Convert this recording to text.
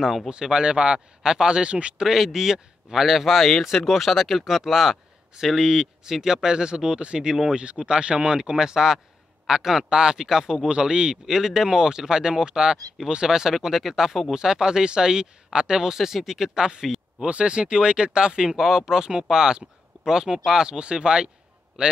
Não, você vai levar, vai fazer isso uns 3 dias, vai levar ele. Se ele gostar daquele canto lá, se ele sentir a presença do outro assim de longe, escutar chamando e começar a cantar, ficar fogoso ali, ele demonstra, ele vai demonstrar e você vai saber quando é que ele tá fogoso. Você vai fazer isso aí até você sentir que ele tá firme. Você sentiu aí que ele tá firme, qual é o próximo passo? O próximo passo, você vai